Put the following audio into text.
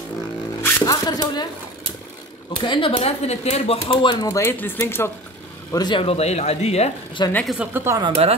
آخر جولة، وكأنه براثن التيربو حول من وضعية ال slingshot ورجع بالوضعية العادية عشان نعكس القطع مع.